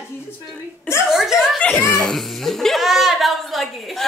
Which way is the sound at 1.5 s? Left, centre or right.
Centre.